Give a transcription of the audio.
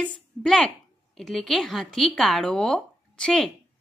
Black એટલે કે હાથી કાળો છે.